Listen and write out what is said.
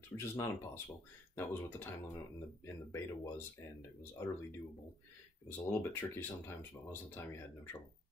Which is not impossible. That was what the time limit in the beta was, and it was utterly doable. It was a little bit tricky sometimes, but most of the time you had no trouble.